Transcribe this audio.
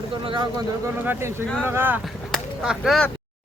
करू नका, गोंधळ करू नका, टेन्शन घेऊ नका. ताकद.